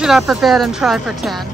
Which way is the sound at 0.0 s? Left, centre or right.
Centre.